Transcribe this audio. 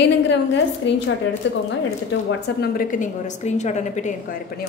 வேணுங்கிறவங்க ஸ்க்ரீன்ஷாட் எடுத்துக்கோங்க. எடுத்துகிட்டு வாட்ஸ்அப் நம்பருக்கு நீங்கள் ஒரு ஸ்க்ரீன்ஷாட் அனுப்பிட்டு என்கொயரி பண்ணி.